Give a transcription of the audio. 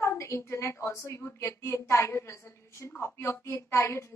On the internet also, you would get the entire resolution, copy of the entire